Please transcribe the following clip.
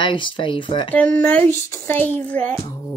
Most favourite. The most favourite.